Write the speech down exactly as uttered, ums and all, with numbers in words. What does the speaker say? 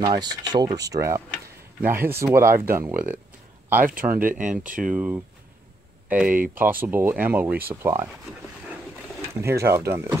Nice shoulder strap. Now this is what I've done with it. I've turned it into a possible ammo resupply. And here's how I've done this.